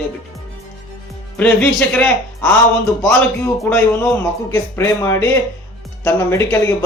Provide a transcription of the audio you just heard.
ಬಿಟ್ಟು. ಪ್ರಿಯ ವೀಕ್ಷಕರೇ, ಆ ಒಂದು ಬಾಲಕಿಯು ಕೂಡ ಇವನು ಮಖಕ್ಕೆ ಸ್ಪ್ರೇ ಮಾಡಿ ತನ್ನ ಮೆಡಿಕಲ್ಗೆ.